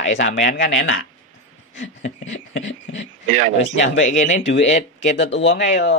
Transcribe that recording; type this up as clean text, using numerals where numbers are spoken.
Sampean kan enak. Iya, Mas. Wis nyampe kene duit ketut uang ayo.